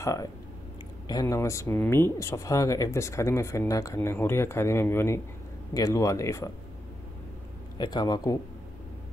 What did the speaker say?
އެހެންނަމަވެސް މި ޞަފްޙާގަ އެއްވެސް ކަލިމައެއް ފެންނާކަށް ނެތް. ހުރިހާ ކަލިމައެއް މިވަނީ ގެއްލުވާލެވިފަ. އެކަމަކު.